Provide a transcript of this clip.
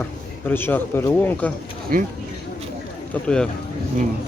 Рычаг переломка. М? Та то я.